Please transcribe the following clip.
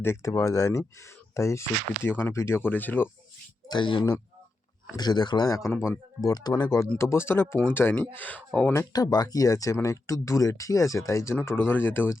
দেখতে পাওয়া যায়নি, তাই সুপ্রীতি ওখানে ভিডিও করেছিল, তাই জন্য ভিডিও দেখলাম। এখনও বর্তমানে গন্তব্যস্থলে পৌঁছায়নি, অনেকটা বাকি আছে, মানে একটু দূরে, ঠিক আছে, তাই জন্য টোটো ধরে যেতে হচ্ছে।